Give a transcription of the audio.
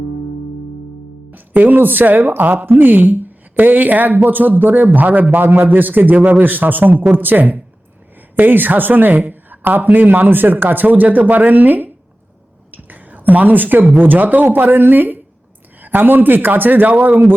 ইউনূস সাহেব, আপনি এই এক বছর ধরে বাংলাদেশকে যেভাবে শাসন করছেন, এই শাসনে আপনি মানুষের কাছেও যেতে পারেননি, মানুষকে বোঝাতেও পারেননি, এমনকি কাছে যাওয়া এবং